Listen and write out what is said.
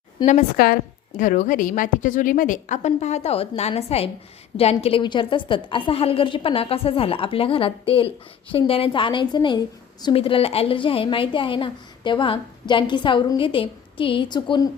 नमस्कार. घरोघरी मातीच्या चुलीमध्ये आपण पाहत आहोत, नानासाहेब जानकीला विचारत असतात, असा हलगर्जीपणा कसा झाला? आपल्या घरात तेल शेंगदाण्याचं आणायचं नाही, सुमित्राला ॲलर्जी आहे माहिती आहे ना? तेव्हा जानकी सावरून घेते की चुकून.